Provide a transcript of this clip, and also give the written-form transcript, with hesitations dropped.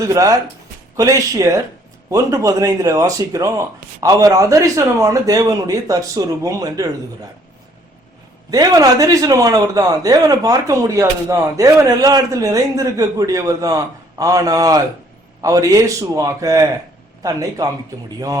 எழுதுகிறார். கொலோசெயர் 1:15 வாசிக்கிறோம், அவர் அதரிசனமான தேவனுடைய தற்சுரூபம் என்று எழுதுகிறார். தேவன் அதரிசனமானவர் தான், தேவனை பார்க்க முடியாதுதான், தேவன் எல்லா இடத்திலும் நிறைந்திருக்கக்கூடியவர் தான். ஆனால் அவர் இயேசுவாக தன்னை காமிக்க முடியும்.